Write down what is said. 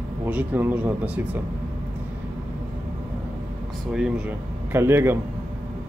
Уважительно нужно относиться к своим же коллегам.